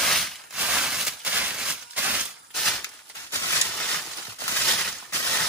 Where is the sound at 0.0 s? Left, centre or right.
Centre.